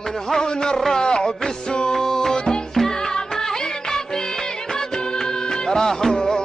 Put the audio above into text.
من هون الرعب السود. راحوا.